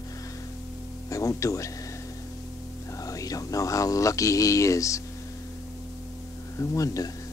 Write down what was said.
I won't do it. Oh, you don't know how lucky he is. I wonder.